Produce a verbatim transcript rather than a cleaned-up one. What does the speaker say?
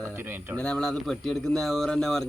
ഇന്നലെ നമ്മളത് പെട്ടിയെടുക്കുന്ന അവർ തന്നെ പറഞ്ഞു.